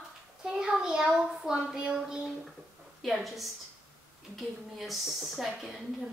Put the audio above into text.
Can you help me out with one building? Yeah, just give me a second.